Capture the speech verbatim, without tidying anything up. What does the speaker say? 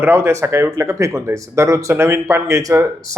राहू द्या, सकाळी उठलं का फेकून द्यायचं. दररोजचं नवीन पान घ्यायचं.